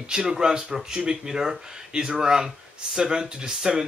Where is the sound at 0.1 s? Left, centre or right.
Centre.